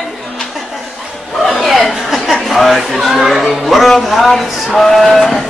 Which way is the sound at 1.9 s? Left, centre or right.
Centre.